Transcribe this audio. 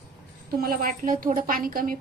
तुम्हाला वाटलं थोडं पाणी कमी.